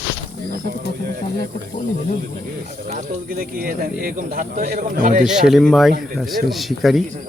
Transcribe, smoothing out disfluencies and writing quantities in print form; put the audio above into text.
আমাদের সেলিম ভাই আছে শিকারি।